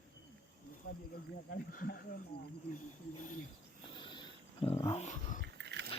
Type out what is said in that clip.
Oo.